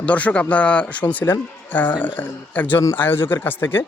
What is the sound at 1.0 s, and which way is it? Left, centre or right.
Speech, left.